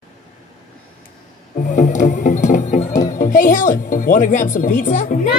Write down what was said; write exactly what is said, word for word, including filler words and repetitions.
Hey, Helen, want to grab some pizza? No!